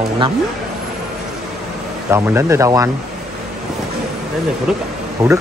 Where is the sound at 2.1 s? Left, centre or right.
Centre.